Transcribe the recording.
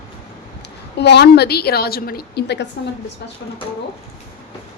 வான்மதி ராஜமணி இந்த கஸ்டமருக்கு டிஸ்பேச் பண்ண போகிறோம்.